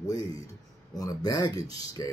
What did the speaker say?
Weighed on a baggage scale.